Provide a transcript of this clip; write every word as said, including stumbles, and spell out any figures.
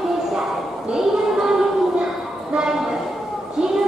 電車明大前行きが参ります。黄色。